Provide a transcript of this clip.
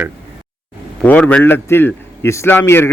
போர் வெள்ளத்தில் இஸ்லாமியர்கள்.